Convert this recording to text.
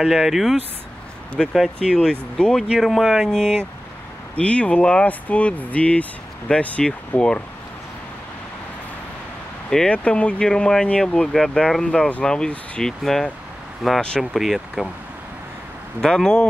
Ля Рюс докатилась до Германии и властвует здесь до сих пор. Этому Германия благодарна должна быть исключительно нашим предкам. До новых.